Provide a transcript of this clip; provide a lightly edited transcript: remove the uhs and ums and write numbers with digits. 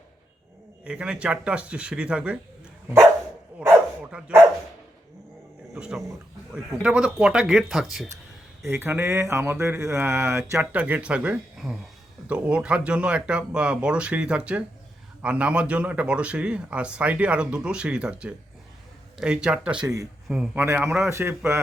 এখানে চারটা সিঁড়ি থাকবে ওঠার জন্য। একটু স্টপ করো। এটার মধ্যে কটা গেট থাকছে? এখানে আমাদের চারটা গেট থাকবে। তো ওঠার জন্য একটা বড় সিঁড়ি থাকছে, আর নামার জন্য একটা বড় সিঁড়ি, আর সাইডে আরও দুটো সিঁড়ি থাকছে। এই চারটা সিঁড়ি। মানে আমরা সে